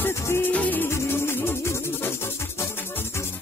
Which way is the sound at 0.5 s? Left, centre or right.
Centre.